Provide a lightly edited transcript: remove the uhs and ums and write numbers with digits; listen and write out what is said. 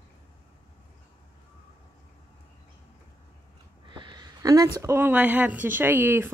And that's all I have to show you.